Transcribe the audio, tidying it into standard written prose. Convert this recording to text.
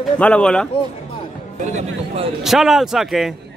Mala bola. Chala al saque.